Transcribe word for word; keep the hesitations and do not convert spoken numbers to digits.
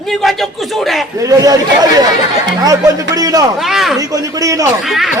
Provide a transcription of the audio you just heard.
நீ கொஞ்சம் குசூடு. ஏய், ஏய், ஏய், பாவி. நான் கொஞ்சம் குடிக்கணும், நீ கொஞ்சம் குடிக்கணும்.